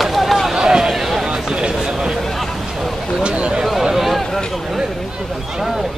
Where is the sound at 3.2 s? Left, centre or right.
Right.